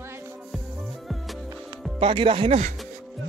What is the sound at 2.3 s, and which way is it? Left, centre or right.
Speech, right.